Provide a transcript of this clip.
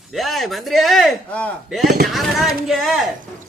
டேய் மந்திரி, டேய் யாரடா இங்க?